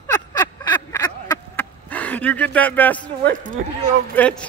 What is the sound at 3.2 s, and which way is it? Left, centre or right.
Speech, right.